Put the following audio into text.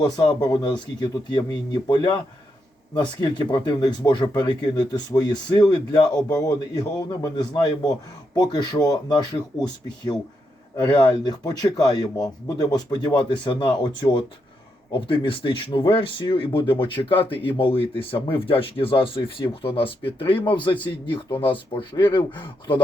Полоса оборони, наскільки тут є мінні поля, наскільки противник зможе перекинути свої сили для оборони. І головне, ми не знаємо поки що наших успіхів реальних. Почекаємо. Будемо сподіватися на оцю от оптимістичну версію і будемо чекати і молитися. Ми вдячні ЗАСу і всім, хто нас підтримав за ці дні, хто нас поширив, хто